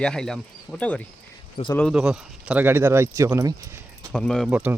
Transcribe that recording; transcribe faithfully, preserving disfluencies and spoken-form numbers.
খাইলাম ওটা গাড়ি। তো চলো, দেখো তারা গাড়ি দ্বারা আইছি এখন আমি এখন বর্তমান।